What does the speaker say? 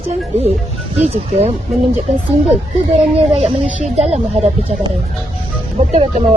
Cantik. Ia juga menunjukkan simbol keberanian rakyat Malaysia dalam menghadapi cabaran. Betul kata Mawar.